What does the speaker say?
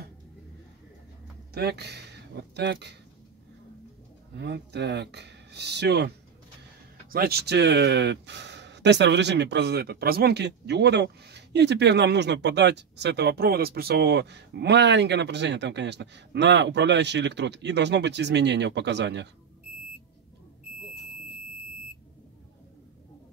Так, вот так. Вот так. Все. Значит, тестер в режиме прозвонки диодов. И теперь нам нужно подать с этого провода, с плюсового, маленькое напряжение там, конечно, на управляющий электрод. И должно быть изменение в показаниях.